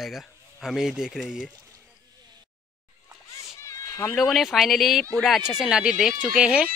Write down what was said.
आएगा, हमें ही देख रही है। हम लोगों ने फाइनली पूरा अच्छे से नदी देख चुके हैं।